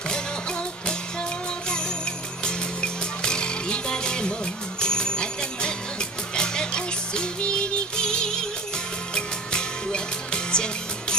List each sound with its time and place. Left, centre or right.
0.1 s music: centre
2.4 s music: left